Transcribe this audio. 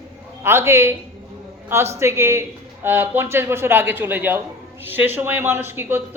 আগে, আজ থেকে 50 বছর আগে চলে যাও, সে সময় মানুষ কী করতো?